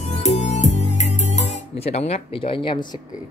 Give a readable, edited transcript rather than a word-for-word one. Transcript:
Mình sẽ đóng ngắt để cho anh em.